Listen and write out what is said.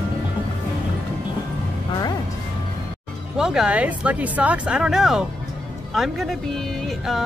All right. Well, guys, Lucky Socks, I don't know. I'm gonna be